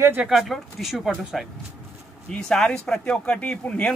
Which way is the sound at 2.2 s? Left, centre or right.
Centre.